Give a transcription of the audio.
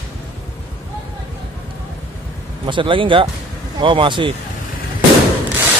Masih ada lagi nggak? Oh, masih.